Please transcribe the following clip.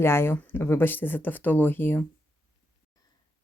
Вибачте за тавтологію.